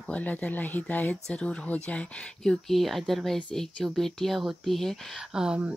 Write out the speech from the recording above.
अल्लाह ताला हिदायत ज़रूर हो जाए, क्योंकि अदरवाइज़ एक जो बेटियाँ होती है।